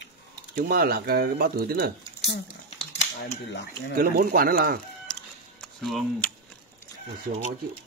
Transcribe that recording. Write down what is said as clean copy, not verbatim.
Chúng mà là cái bao tử thế này. Ai thì lạc. Cứ là bốn quả nữa là. Xương. Xương khó chịu.